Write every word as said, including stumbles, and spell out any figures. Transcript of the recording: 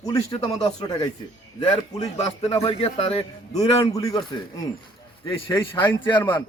পুলিশটা তো আমাদের অস্ত্র ঠেকাইছে, যে আর পুলিশ বাঁচতে না পারি গিয়ে তারে দুই রাউন্ড গুলি করছে। হুম, যে সেই শাহিন চেয়ারম্যান।